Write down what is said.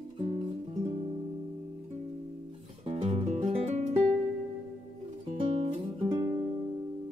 (no speech)